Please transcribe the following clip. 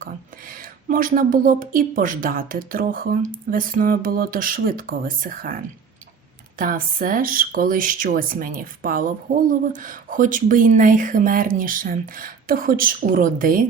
Можна було б і пождати трохи, весною болото швидко висихає. Та все ж, коли щось мені впало в голову, хоч би й найхимерніше, то хоч уроди.